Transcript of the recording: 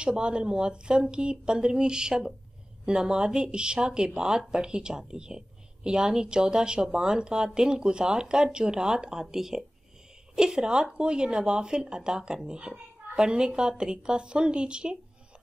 शबान अल मुअज़्ज़म की 15वीं शब नमाज इशा के बाद पढ़ी जाती है, यानी 14 शबान का दिन गुजार कर जो रात आती है, इस रात को ये नवाफिल अदा करने हैं। पढ़ने का तरीका सुन लीजिए।